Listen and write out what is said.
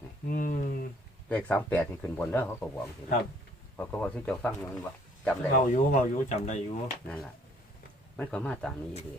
อืม เลข38นี่ขึ้นบนแล้วเขาก็บอกสิ ครับ เขาก็บอกที่เจ้าฟังมันบ่จำได้ เว้าอยู่เว้าอยู่จำได้อยู่ นั่นล่ะ มันก็มาตามนี้ดี